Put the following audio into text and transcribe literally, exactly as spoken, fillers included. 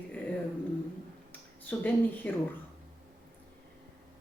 Судинний хірург.